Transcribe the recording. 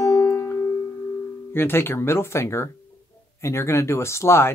You're going to take your middle finger and you're going to do a slide.